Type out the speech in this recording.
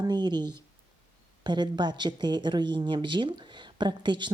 Рій. Передбачити роїння бджіл практично.